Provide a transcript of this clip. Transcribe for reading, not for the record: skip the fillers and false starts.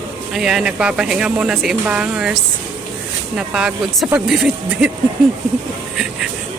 Ayan, nagpapahinga muna si Imbangers. Napagod sa pagbibitbit.